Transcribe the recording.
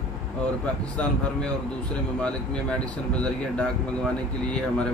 और पाकिस्तान भर में और दूसरे ममालिक में मेडिसिन बज़रिया डाक मंगवाने के लिए हमारे।